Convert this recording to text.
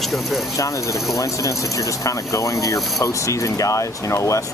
Going to pitch. John, is it a coincidence that you're just kind of going to your postseason guys? You know, Wes